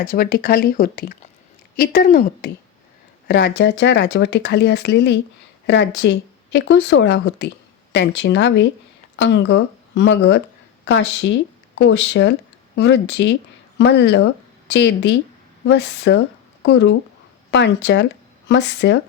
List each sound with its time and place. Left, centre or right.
0.0 s a woman's voice: left